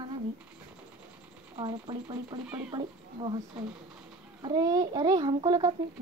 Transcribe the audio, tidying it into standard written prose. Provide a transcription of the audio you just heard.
आना जी। और पड़ी पड़ी पड़ी पड़ी पड़ी, बहुत सही। अरे अरे हमको लगा अपनी।